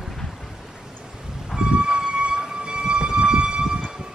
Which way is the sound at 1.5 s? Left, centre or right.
Right.